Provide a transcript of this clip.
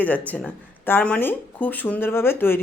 যাচ্ছে না, তার মানে খুব সুন্দরভাবে তৈরি।